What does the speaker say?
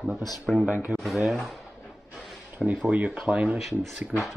Another Springbank over there. 24-year Clynelish and Signet